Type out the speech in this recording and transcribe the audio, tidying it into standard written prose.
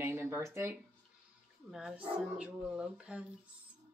Name and birth date? Madison Jewel Lopez.